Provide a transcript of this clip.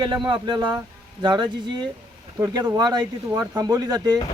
केल्यामुळे आपल्याला झाडाची जी थोडक्यात वाढ आहे ती वाढ थांबवली जाते.